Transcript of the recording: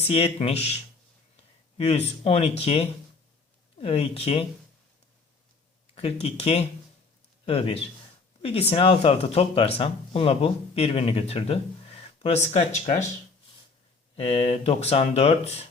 70, 112 I2, 42 I1. Bu ikisini alt alta toplarsam bununla bu birbirini götürdü. Burası kaç çıkar? 94.